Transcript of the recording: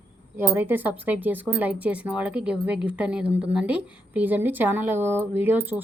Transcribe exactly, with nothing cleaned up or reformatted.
ఎవరైతే సబ్స్క్రైబ్ చేసుకొని లైక్ చేసిన వాళ్ళకి give away gift అనేది ఉంటుందండి. ప్లీజ్ అండి, ఛానల్ వీడియో చూ.